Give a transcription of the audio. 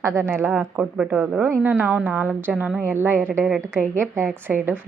ಅದನ್ನೆಲ್ಲ ಹಾಕ್ಕೊಟ್ಬಿಟ್ಟು ಹೋದರು. ಇನ್ನು ನಾವು ನಾಲ್ಕು ಜನನೂ ಎಲ್ಲ ಎರಡೆರಡು ಕೈಗೆ ಬ್ಯಾಕ್ ಸೈಡು.